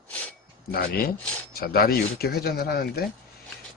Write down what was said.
날이, 자, 날이 이렇게 회전을 하는데.